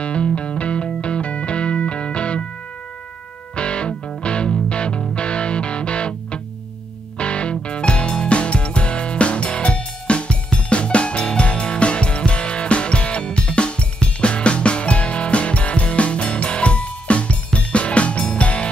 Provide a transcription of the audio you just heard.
(no speech)